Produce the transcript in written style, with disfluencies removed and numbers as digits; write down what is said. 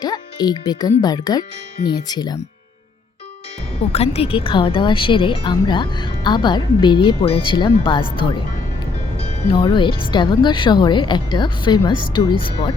একটা egg beacon burger নিয়েছিলাম। ওখান থেকে খাওয়া দাওয়া সেরে আমরা আবার বেরিয়ে পড়েছিলাম বাস ধরে নরওয়ের স্ট্যাভাঙ্গার শহরের একটা famous tourist spot.